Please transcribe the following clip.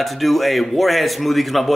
To do a warhead smoothie because my boy